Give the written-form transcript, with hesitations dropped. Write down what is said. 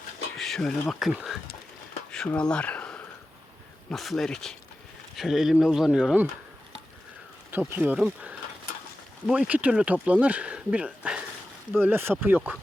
Şöyle bakın. Şuralar nasıl erik. Şöyle elimle uzanıyorum. Topluyorum. Bu iki türlü toplanır. Bir böyle sapı yok.